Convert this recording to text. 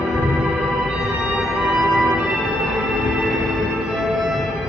(no speech)